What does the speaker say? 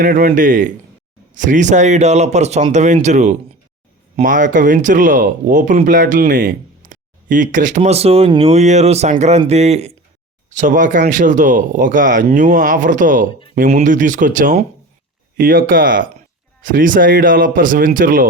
అయినటువంటి శ్రీ సాయి డెవలపర్ సొంత వెంచరు. మా యొక్క వెంచర్లో ఓపెన్ ప్లాట్లని ఈ Christmas, new year, Sankranti శుభాకాంక్షలతో ఒక న్యూ ఆఫర్తో మేము ముందుకు తీసుకొచ్చాం. ఈ యొక్క శ్రీ సాయి డెవలపర్స్ వెంచర్లో.